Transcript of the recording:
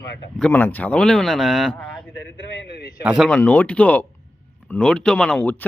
ఇంకా మనం చదవలేము నాన్న. అది దరిద్రమైన విషయం. అసలు మన నోటితో మనం.